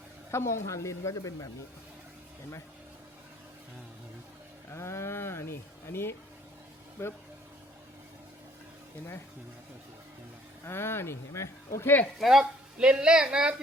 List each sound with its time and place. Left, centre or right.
0.3 s speech: left
4.7 s speech: left
10.7 s speech: left
12.2 s speech: centre
12.8 s a woman's voice: centre